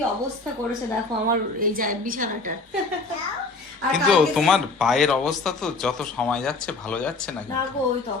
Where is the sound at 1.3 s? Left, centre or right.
Right.